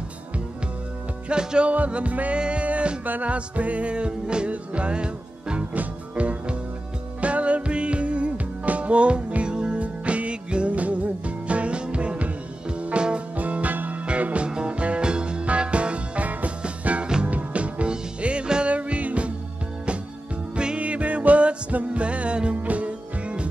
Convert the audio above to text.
Cudjoe was a man, but I spared his life. Valerie, won't you be good to me? Hey, Valerie, baby, what's the matter with you?